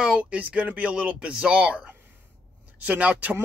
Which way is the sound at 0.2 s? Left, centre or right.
Right.